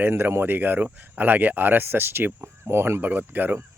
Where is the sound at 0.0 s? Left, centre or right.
Right.